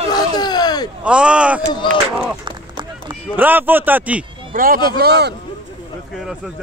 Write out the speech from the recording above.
Ah! Bravo, tati! Bravo, Vlad! Vezi că era să-ți.